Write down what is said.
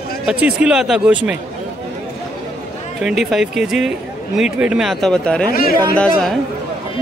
25 kilo आता गोश्त में, 25 kg meat weight में आता बता रहे हैं, एक अंदाज़ा है।